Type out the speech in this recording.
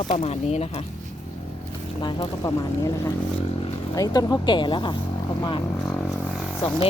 ประมาณนี้นะคะ ลายเขาก็ประมาณนี้นะคะ อันนี้ต้นเขาแก่แล้วค่ะ ประมาณ2 เมตร